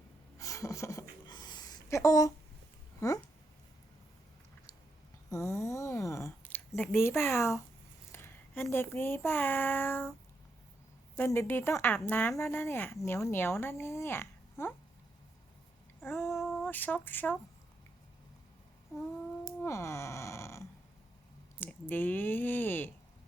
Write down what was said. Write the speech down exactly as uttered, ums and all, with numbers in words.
เลโอ หืม อืมเด็กดีเปล่า เป็นเด็กดีเปล่า เป็นเด็กดีต้องอาบน้ำแล้วนะเนี่ย เหนียวเหนียวนะเนี่ยฮะ โอ้ชบชบ อืม เด็กดี